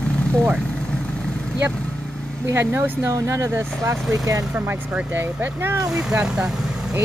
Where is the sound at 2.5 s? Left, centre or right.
Right.